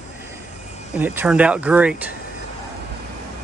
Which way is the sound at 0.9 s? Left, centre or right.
Centre.